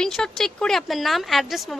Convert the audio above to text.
Screenshot check করে আপনার নাম, অ্যাড্রেস।